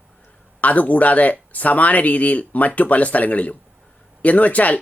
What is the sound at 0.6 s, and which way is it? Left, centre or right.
Speech, left.